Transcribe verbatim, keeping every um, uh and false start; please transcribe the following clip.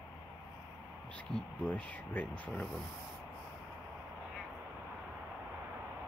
Mesquite bush right in front of them.